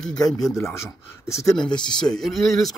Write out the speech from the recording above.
Qui gagne bien de l'argent. Et c'est un investisseur. Il est